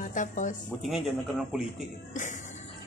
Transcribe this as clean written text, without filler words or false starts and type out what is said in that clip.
Tapos? Buti nga dyan nagkaroon ng kuliti eh.